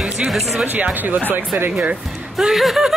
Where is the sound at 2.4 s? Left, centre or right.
Centre.